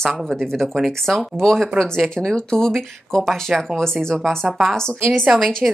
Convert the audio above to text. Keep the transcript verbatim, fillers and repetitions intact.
Salva devido à conexão. Vou reproduzir aqui no YouTube, compartilhar com vocês o passo a passo. Inicialmente, a